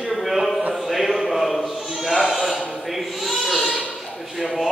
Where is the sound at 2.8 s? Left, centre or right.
Centre.